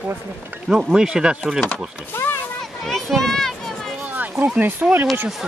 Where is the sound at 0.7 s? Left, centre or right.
Centre.